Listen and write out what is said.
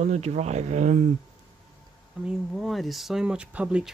Want to drive them. I mean, why? There's so much public.